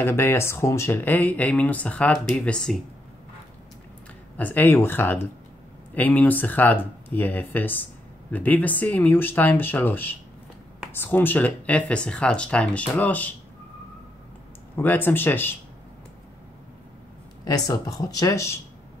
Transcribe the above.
לגבי הסכום של A, A-1, B ו-C. אז A הוא 1, A-1 יהיה 0, ו-B ו-C הם יהיו 2 ו-3. סכום של 0, 1, 2 ו-3 הוא בעצם 6. 10 פחות 6.